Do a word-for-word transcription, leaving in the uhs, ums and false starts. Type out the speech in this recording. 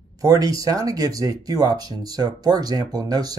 For the sound, it gives a few options. So for example, no sound.